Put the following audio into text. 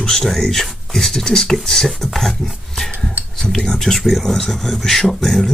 Stage is to just set the pattern. Something I've just realised I've overshot there a